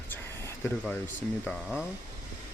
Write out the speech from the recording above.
잘 들어가 있습니다.